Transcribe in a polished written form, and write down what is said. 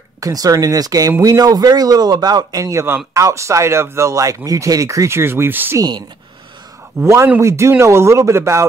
Concerned in this game, we know very little about any of them outside of the, like, mutated creatures we've seen. One we do know a little bit about.